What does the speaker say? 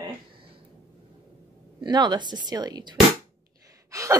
No, that's to seal it, you twist.